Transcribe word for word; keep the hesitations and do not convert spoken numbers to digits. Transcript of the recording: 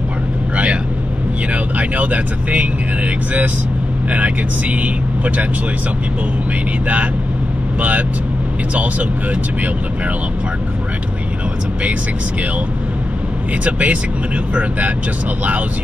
Park, right? Yeah. You know, I know that's a thing and it exists, and I could see potentially some people who may need that, but it's also good to be able to parallel park correctly. You know, it's a basic skill. It's a basic maneuver that just allows you.